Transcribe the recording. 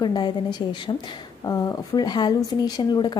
ഉണ്ടായതിന് ശേഷം ഫുൾ ഹാലൂസിനേഷനിലൂടെ.